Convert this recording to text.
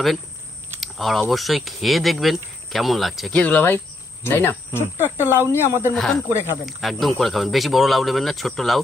আর অবশ্যই খেয়ে দেখবেন কেমন লাগছে। কি দুলা ভাই, তাই না? ছোট্ট একটা লাউ নিয়ে আমাদের মতন করে খাবেন, একদম করে খাবেন, বেশি বড় লাউ নেবেন না, ছোট্ট লাউ।